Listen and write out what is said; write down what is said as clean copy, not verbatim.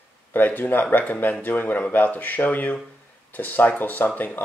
But I do not recommend doing what I'm about to show you to cycle something.